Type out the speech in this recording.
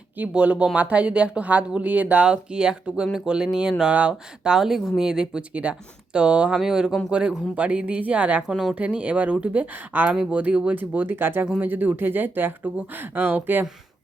কি বলবো, মাথায় যদি একটু হাত বুলিয়ে দাও কি একটুকু এমনি কোলে নিয়ে নড়াও, তাহলেই ঘুমিয়ে দেয় পুচকিটা। তো আমি ওইরকম করে ঘুম পাড়িয়ে দিয়েছি, আর এখনও ওঠেনি, এবার উঠবে। আর আমি বৌদিকে বলছি, বৌদি কাঁচা ঘুমে যদি উঠে যায় তো একটুকু ওকে।